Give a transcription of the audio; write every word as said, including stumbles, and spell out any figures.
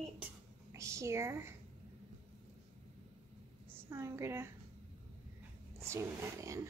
Right here. So I'm gonna zoom that in.